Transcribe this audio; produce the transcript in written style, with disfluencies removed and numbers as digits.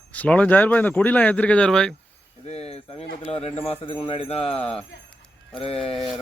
ஸ்லோலம் ஜாயிர் பாய், இந்த கொடிலாம் ஏற்றிருக்க ஜாயிர் பாய்? இது சமீபத்தில் ஒரு 2 மாதத்துக்கு முன்னாடி தான் ஒரு.